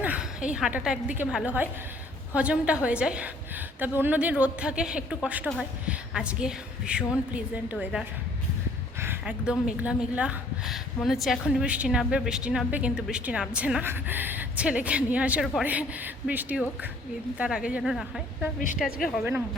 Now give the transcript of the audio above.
এই হাঁটাটা একদিকে ভালো হয়, হজমটা হয়ে যায়। তবে অন্যদিন রোদ থাকে, একটু কষ্ট হয়। আজকে ভীষণ প্লিজেন্ট ওয়েদার, একদম মেঘলা মেঘলা, মনে হচ্ছে এখন বৃষ্টি নামবে, বৃষ্টি নামবে, কিন্তু বৃষ্টি নামছে না। ছেলেকে নিয়ে আসার পরে বৃষ্টি হোক, তার আগে যেন না হয়। তা বৃষ্টি আজকে হবে না মনে।